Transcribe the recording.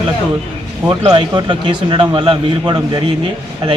హైకోర్టులో కేసు ఉండడం వల్ల మిగిలిపోవడం జరిగింది. అది.